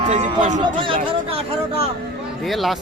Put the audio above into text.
দিয়ে লাস্ট।